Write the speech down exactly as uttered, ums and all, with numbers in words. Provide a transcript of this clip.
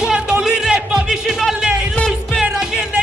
Quando lui rappa vicino a lei, lui spera che lei